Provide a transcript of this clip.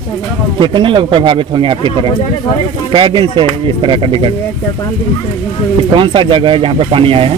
कितने लोग प्रभावित होंगे आपकी तरह? कै दिन से इस तरह का दिक्कत? 4-5 दिन से। कौन सा जगह है जहाँ पर पानी आया है?